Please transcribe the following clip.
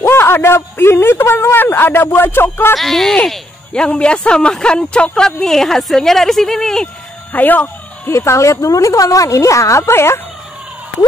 Wah, ada ini teman-teman, ada buah coklat nih. Yang biasa makan coklat nih, hasilnya dari sini nih. Ayo kita lihat dulu nih teman-teman, ini apa ya?